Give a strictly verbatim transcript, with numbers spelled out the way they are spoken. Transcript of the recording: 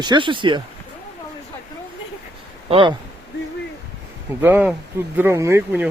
Ще щось є? Дрова лежать, дровник. А, Диви. Да, тут дровник у нього.